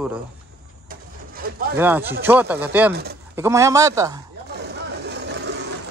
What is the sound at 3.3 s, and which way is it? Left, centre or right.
Speech, centre.